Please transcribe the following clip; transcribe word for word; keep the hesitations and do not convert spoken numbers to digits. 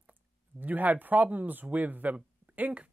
You had problems with the ink.